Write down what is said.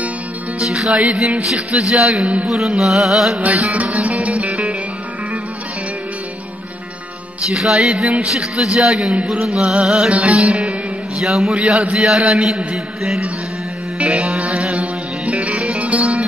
Çıkaydım çıktı canın buruna. Çıkaydım çıktı canın buruna. Yağmur yağdı yaram indi derine.